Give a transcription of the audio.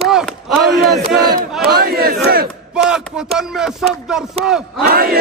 ISF ISF। पाक वतन में सफ दर सफ।